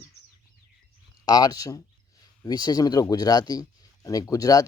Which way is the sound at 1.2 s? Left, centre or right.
Left.